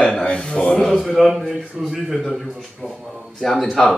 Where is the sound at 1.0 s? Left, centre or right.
Centre.